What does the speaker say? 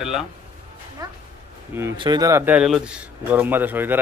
Soidar adde aile loi dis. Gorom maze soidar.